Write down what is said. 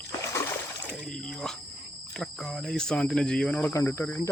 അയ്യോ, എത്ര കാലം ഈ സാധനത്തിന്റെ ജീവനോടെ കണ്ടിട്ടറിയാം. എന്റെ.